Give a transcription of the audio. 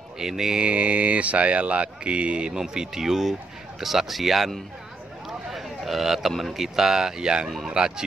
Ini saya lagi memvideo kesaksian teman kita yang rajin.